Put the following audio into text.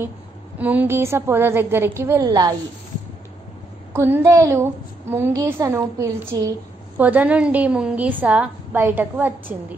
ముంగిస పొద దగ్గరికి వెళ్ళాయి. కుందేలు ముంగిసను పిలిచి పొద నుండి ముంగిస బయటకు వచ్చింది.